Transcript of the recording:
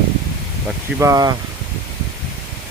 Bachiba.